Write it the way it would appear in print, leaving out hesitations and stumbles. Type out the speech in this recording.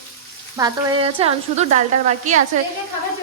ভাত হয়ে গেছে, এখন শুধু ডালটার বাকি আছে।